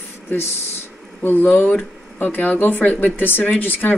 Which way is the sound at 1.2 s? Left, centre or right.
Left.